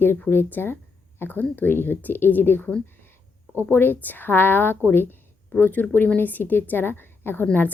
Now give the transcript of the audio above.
ফুলের চারা এখন তৈরি হচ্ছে। এই যে দেখুন, ওপরে ছায়া করে প্রচুর পরিমাণে শীতের চারা এখন।